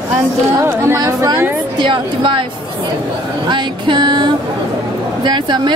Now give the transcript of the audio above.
And on my friend's device, there's a